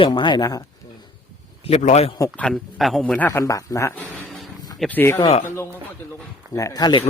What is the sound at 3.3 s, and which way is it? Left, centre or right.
Speech, left.